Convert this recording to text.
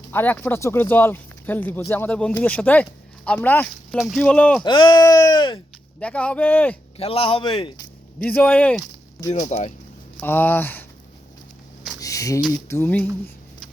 আর এক ফোঁটা চোখের জল ফেল দিব যে আমাদের বন্ধুদের সাথে আমরা কি বলো, দেখা হবে, খেলা হবে বিজয়ে। স্বাধীনতায়। আহ, সেই তুমি।